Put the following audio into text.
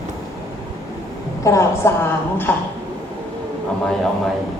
กราบสามค่ะ เอาไม้เอาไม้